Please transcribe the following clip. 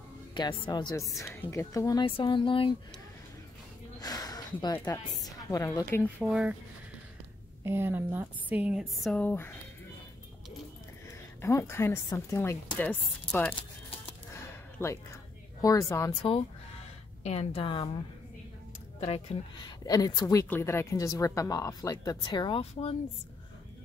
Guess I'll just get the one I saw online. But that's what I'm looking for, and I'm not seeing it. So I want kind of something like this, but like horizontal, and that I can, and it's weekly, that I can just rip them off, like the tear off ones.